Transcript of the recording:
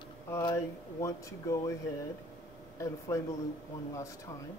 I want to go ahead and flame the loop one last time.